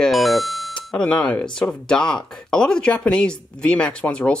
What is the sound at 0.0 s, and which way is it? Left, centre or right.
Doorbell, centre.